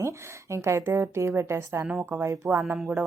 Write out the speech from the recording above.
ఇంకైతే టీ పెట్టేస్తాను ఒకవైపు, అన్నం కూడా.